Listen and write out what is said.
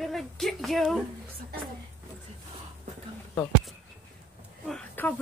Gonna get you.